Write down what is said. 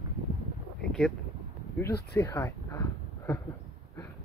Hey kid, you just say hi.